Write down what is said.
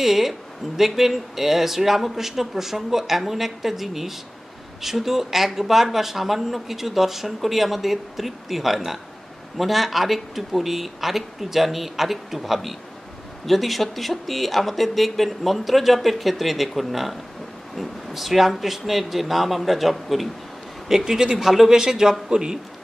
দেখবেন শ্রীরামকৃষ্ণ প্রসঙ্গ এমন একটা জিনিস, শুধু একবার বা সামান্য কিছু দর্শন করি আমাদের তৃপ্তি হয় না, মনে হয় আরেকটু পড়ি, আরেকটু জানি, আরেকটু ভাবি। যদি সত্যি সত্যি আমাদের দেখবেন মন্ত্র জপের ক্ষেত্রে দেখুন না, শ্রীরামকৃষ্ণের যে নাম আমরা জপ করি, একটু যদি ভালোবেসে জপ করি।